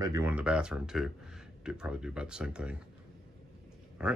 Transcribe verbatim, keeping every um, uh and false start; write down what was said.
Maybe one in the bathroom too. Did probably do about the same thing. All right.